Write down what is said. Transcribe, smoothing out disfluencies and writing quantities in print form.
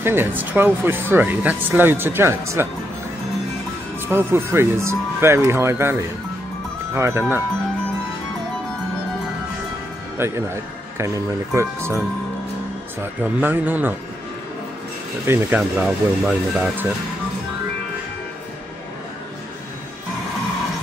Thing is, 12 with 3, that's loads of jacks, look. 12 with 3 is very high value. Higher than that. But, you know, it came in really quick, so it's like, do I moan or not? But being a gambler, I will moan about it.